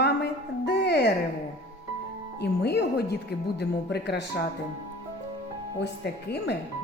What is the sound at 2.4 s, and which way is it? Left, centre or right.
A woman's voice, left.